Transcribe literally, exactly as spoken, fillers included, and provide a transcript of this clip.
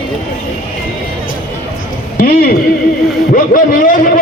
ఈ ఒక్క నియోజకవర్గ.